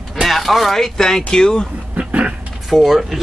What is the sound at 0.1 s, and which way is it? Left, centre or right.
Speech, centre.